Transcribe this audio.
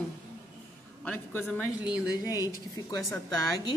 Olha que coisa mais linda, gente, que ficou essa tag.